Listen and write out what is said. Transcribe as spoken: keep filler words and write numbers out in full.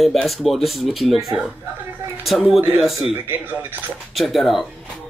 Basketball, this is what you look for. Tell me what do y'all see? Check that out.